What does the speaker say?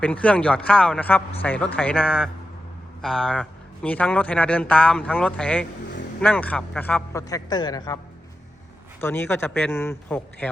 เป็นเครื่องหยอดข้าวนะครับ ใส่รถไถนา มีทั้งรถไถนาเดินตาม ทั้งรถไถ นั่งขับนะครับ รถแทรกเตอร์นะครับ ตัวนี้ก็จะเป็น 6 แถ